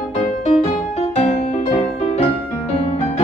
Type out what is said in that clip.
(no speech)